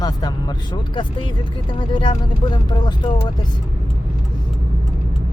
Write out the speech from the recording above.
У нас там маршрутка стоїть з відкритими дверями, не будемо прилаштовуватись.